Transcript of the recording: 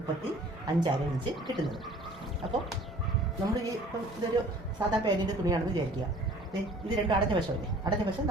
35.5 inch കിട്ടുന്നത്. അപ്പോൾ നമ്മൾ ഈ ഇപ്പം ഇതൊരു സാധാ പാൻറ്റിന്റെ തുണിയാണെന്ന് വിചാരിക്കുക. ഇത് രണ്ടും അടഞ്ഞ വശമല്ലേ? അടഞ്ഞ വശം.